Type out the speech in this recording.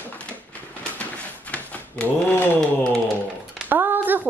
哦。哦，这。